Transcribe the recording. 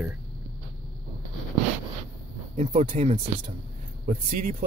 Infotainment system with CD player.